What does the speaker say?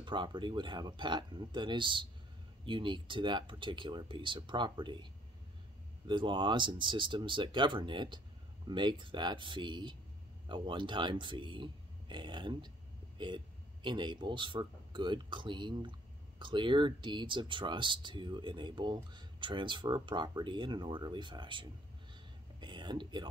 Property would have a patent that is unique to that particular piece of property. The laws and systems that govern it make that fee a one-time fee, and it enables for good, clean, clear deeds of trust to enable transfer of property in an orderly fashion. And it